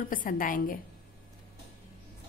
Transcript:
पसंद आएंगे।